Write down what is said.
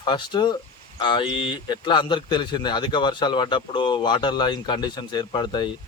First ఈ ఎట్లా అందరికి తెలిసిందే, అధిక వర్షాలు పడ్డప్పుడు water logging conditions ఏర్పడతాయి.